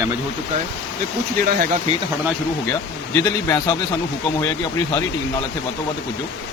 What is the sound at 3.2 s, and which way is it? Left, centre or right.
Speech, centre.